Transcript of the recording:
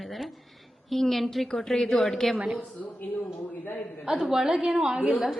ಇದ್ದಾರೆ. ಹಿಂಗೆ ಎಂಟ್ರಿ ಕೊಟ್ರೆ ಇದು ಅಡುಗೆ ಮನೆ. ಅದು ಒಳಗೇನೂ ಆಗಿಲ್ಲ.